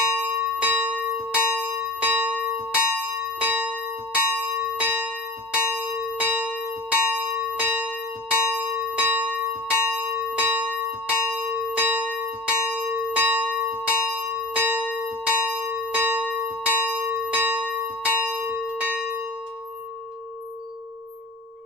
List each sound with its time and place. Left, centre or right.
0.1 s church bell: centre
13.8 s bell: centre
15.6 s church bell: right
16.3 s bell: centre
16.6 s church bell: right